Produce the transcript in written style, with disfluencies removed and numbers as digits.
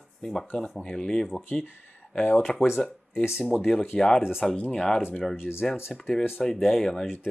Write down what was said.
Bem bacana, com relevo aqui. Outra coisa, esse modelo aqui, Ares, essa linha Ares, melhor dizendo, sempre teve essa ideia, né, de ter